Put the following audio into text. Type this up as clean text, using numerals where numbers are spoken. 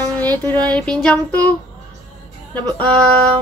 Yang tudung yang pinjam tu.